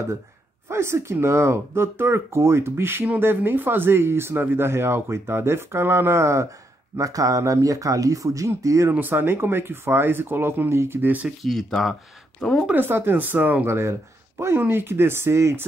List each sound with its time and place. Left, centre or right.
0.7 s speech: right
7.0 s speech: right
8.9 s speech: right
11.4 s speech: centre
12.7 s speech: right
13.7 s speech: right